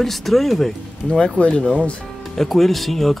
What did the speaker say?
Estranho, velho. Não é coelho, não. É coelho sim, ó.